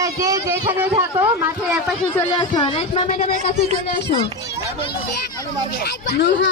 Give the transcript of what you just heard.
যে যেখানে থাকো মাঠের একপাশে চলে আসো, রেশমা ম্যাডামের কাছে চলে আসো। নুহা।